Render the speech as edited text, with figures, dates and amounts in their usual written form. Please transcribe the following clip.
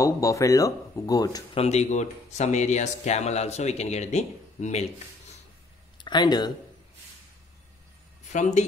Buffalo, goat. From the goat, some areas camel also we can get the milk. And from the